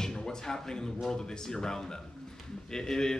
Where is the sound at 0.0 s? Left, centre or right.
Centre.